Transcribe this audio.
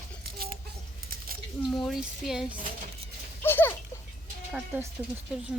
মরিচ পেঁয়াজ কাটতে আসতে গোস্তের জন্য।